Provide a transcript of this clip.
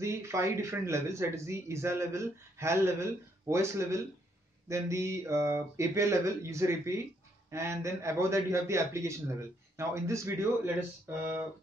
The five different levels, that is the ISA level, HAL level, OS level, then the API level, user API, and then above that you have the application level. Now in this video, let us